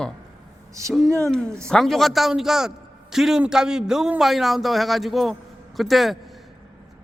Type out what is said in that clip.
10년 광주 갔다 오니까 기름값이 너무 많이 나온다고 해가지고 그때.